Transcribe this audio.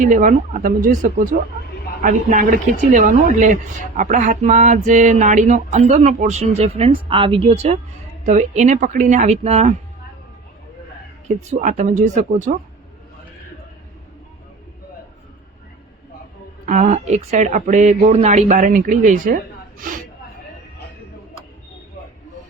લેવાનું. આ તમે જોઈ શકો છો, આવી રીતના આગળ ખેંચી લેવાનું, એટલે આપણા હાથમાં જે નાડીનો અંદરનો પોર્શન છે ફ્રેન્ડ્સ, આ આવી ગયો છે. તો હવે એને પકડીને આવી રીતના ખેંચશું. આ તમે જોઈ શકો છો, આ એક સાઈડ આપણે ગોળ નાડી બહાર નીકળી ગઈ છે.